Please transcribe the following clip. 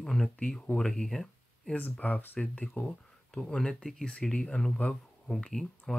उन्नति हो रही है। इस भाव से देखो तो उन्नति की सीढ़ी अनुभव होगी। और।